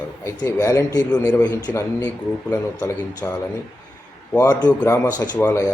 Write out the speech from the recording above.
అయితే వాలంటీర్లు నిర్వహించిన అన్ని గ్రూపులను తొలగించాలని వార్డు గ్రామ సచివాలయ.